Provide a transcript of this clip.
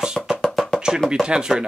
Shouldn't be tense right now.